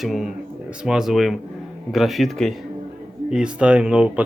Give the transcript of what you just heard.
Смазываем графиткой и ставим новый.